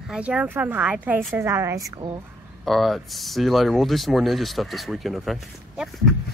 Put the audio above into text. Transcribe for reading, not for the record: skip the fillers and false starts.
I jump from high places at my school. All right, see you later. We'll do some more ninja stuff this weekend, okay? Yep.